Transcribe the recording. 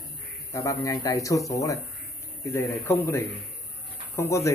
Các bác nhanh tay chốt số này. Cái dây này không có dây.